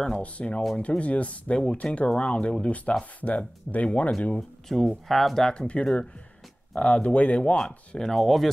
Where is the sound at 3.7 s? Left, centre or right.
Centre.